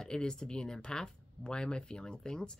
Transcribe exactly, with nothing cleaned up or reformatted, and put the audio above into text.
It is to be an empath. Why am I feeling things?